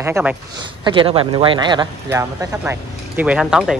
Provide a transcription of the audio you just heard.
Ha các bạn. Khách kia nó về mình quay nãy rồi đó, giờ mình tới khách này chuẩn bị thanh toán tiền.